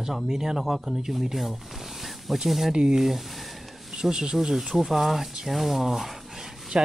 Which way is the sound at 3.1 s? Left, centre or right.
Centre.